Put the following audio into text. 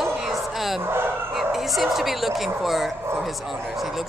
He seems to be looking for his owners. He looks.